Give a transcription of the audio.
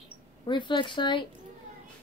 Reflex sight.